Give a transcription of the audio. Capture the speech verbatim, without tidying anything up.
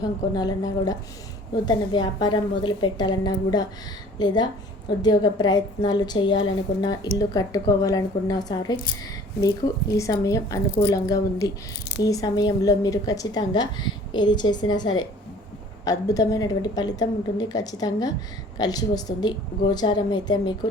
కొనాలన్నా కూడా, నూతన వ్యాపారం మొదలు పెట్టాలన్నా కూడా, లేదా ఉద్యోగ ప్రయత్నాలు చేయాలనుకున్నా, ఇల్లు కట్టుకోవాలనుకున్నా సరే మీకు ఈ సమయం అనుకూలంగా ఉంది. ఈ సమయంలో మీరు ఖచ్చితంగా ఏది చేసినా సరే అద్భుతమైనటువంటి ఫలితం ఉంటుంది, ఖచ్చితంగా కలిసి వస్తుంది. గోచారం అయితే మీకు.